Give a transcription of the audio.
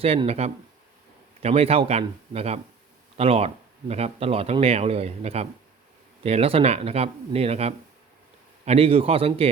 ส้นนะครับ จะไม่เท่ากันนะครับ ตลอดนะครับ ตลอดทั้งแนวเลยนะครับ จะเห็นลักษณะนะครับนี่นะครับ อันนี้คือข้อสังเกต